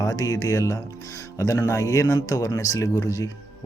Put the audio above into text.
ಹಾದಿ ಇದೆಯಲ್ಲ, ಅದನ್ನು ನಾ ಏನಂತ ವರ್ಣಿಸಲಿ ಗುರೂಜಿ?